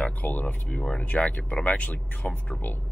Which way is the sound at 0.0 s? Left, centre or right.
Left.